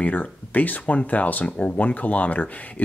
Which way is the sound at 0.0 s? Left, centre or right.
Left.